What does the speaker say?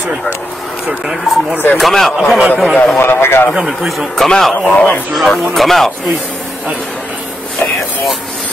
Sir, can I get some water? Come out. I'm coming. Please don't. Come out. Come out. Please.